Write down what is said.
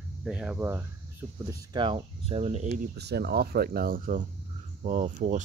They have a super discount, 70-80% off right now. So for four.